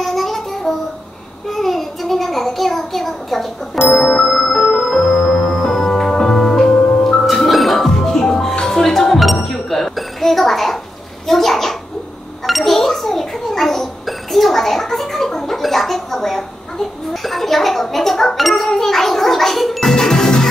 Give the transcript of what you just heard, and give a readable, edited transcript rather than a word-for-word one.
나를 놔두고 잠든 감각을 깨워 깨워. 오케이 오케이. 잠깐만, 이거 소리 조금만 더 키울까요? 그거 맞아요? 여기 아니야? 아, 그게 크게 아니 그쪽 맞아요? 아까 세 칸 했거든요? 여기 앞에 거가 뭐예요? 앞에 옆에 거, 왼쪽 거? 왼쪽. 아니 거기 말고.